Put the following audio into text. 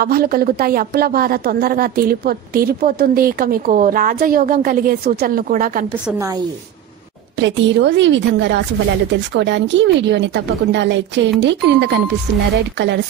లాభాలు కలుగుతాయి. అప్పుల బాధ తొందరగా తీరిపోతుంది. ఇక మీకు రాజయోగం కలిగే సూచనలు కూడా కనిపిస్తున్నాయి. ప్రతిరోజు ఈ విధంగా రాశి ఫలాలు తెలుసుకోవడానికి వీడియోని తప్పకుండా లైక్ చేయండి. క్రింద కనిపిస్తున్న రెడ్ కలర్